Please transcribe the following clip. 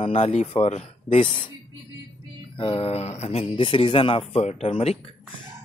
Nalli for this, I mean this reason of turmeric.